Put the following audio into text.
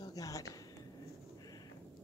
Oh God.